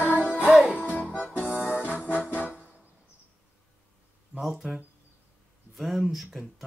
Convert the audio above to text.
Hey! Malta, vamos cantar.